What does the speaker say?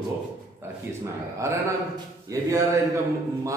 ताकि इसमें आ रहा है ना, ये भी आ रहा है इनका।